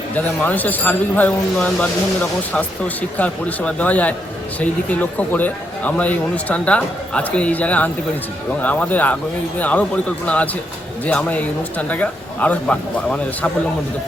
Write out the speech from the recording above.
যাতে মানুষের সার্বিকভাবে উন্নয়ন বা বিভিন্ন রকম স্বাস্থ্য শিক্ষার পরিষেবা দেওয়া যায়, সেই দিকে লক্ষ্য করে আমরা এই অনুষ্ঠানটা আজকে এই জায়গায় আনতে পেরেছি। এবং আমাদের আগামী দিনে আরও পরিকল্পনা আছে যে আমরা এই অনুষ্ঠানটাকে আরও মানে সাফল্যমণ্ডিত।